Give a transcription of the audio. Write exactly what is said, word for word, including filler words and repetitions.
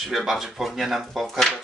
Właściwie bardziej powinienem pokazać.